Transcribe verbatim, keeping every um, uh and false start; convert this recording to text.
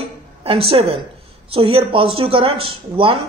and seven. So here positive currents one.